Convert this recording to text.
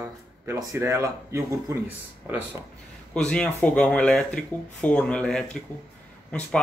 Pela Cyrela e o Grupo NIS. Olha só. Cozinha, fogão elétrico, forno elétrico, um espaço.